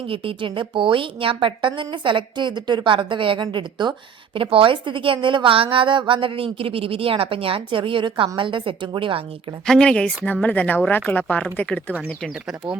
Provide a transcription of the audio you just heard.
കിട്ടിയിട്ടുണ്ട്. പോയി ഞാൻ പെട്ടെന്ന് തന്നെ സെലക്ട് ചെയ്തിട്ട് ഒരു പർദ്ദ വേഗം എടുത്തു. പിന്നെ പോയ സ്ഥിതിക്ക് എന്തെങ്കിലും വാങ്ങാതെ വന്നിട്ട് എനിക്കൊരു പിരിപിരിയാണ്. അപ്പം ഞാൻ ചെറിയൊരു കമ്മലിന്റെ സെറ്റും കൂടി വാങ്ങിക്കണം. അങ്ങനെ ഗൈസ്, നമ്മൾ തന്നെ ഔറാക്കുള്ള പർദ്ദയൊക്കെ എടുത്ത് വന്നിട്ടുണ്ട്. ഇപ്പോൾ.